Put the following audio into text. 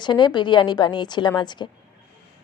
বিরিয়ানি বানিয়েছিলাম আজকে।